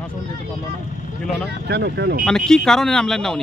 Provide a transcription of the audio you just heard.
ভাষণ দিতে পারলো না, দিল না। কেন কেন? মানে কি কারণে নামলেন না উনি?